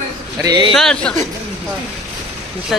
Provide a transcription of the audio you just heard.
अरे। Sir.